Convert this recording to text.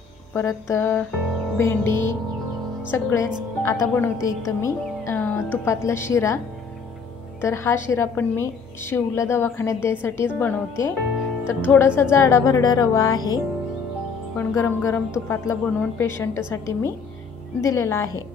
परत भेंडी सगळेच. आता बनवते इथं मी तुपातला शिरा. तर हा शिरा पण मी शिवला दवाखान्यात द्यायसाठीच बनवते. तर थोडासा जाडा भरडा रवा आहे, पण गरम गरम तुपातला बनवून पेशंटसाठी मी दिलेला आहे.